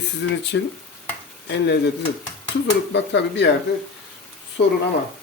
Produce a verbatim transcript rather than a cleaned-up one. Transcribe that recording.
Sizin için en lezzetlisi. Tuz unutmak tabii bir yerde sorun ama.